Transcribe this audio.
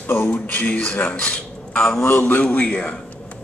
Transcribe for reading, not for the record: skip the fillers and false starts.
O Jesus, Alleluia.